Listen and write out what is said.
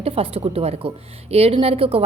First కుట్టు వరకు. 7.5కి ఒక